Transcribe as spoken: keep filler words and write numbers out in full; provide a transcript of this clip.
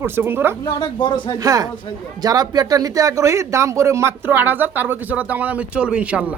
পড়ছে বন্ধুরা। এগুলো অনেক বড় সাইজ। হ্যাঁ, যারা পেয়ারটা নিতে আগ্রহী, দাম পড়ে মাত্র আট হাজার। তারপর কিছুটা দাম আমি চলবে ইনশাল্লাহ।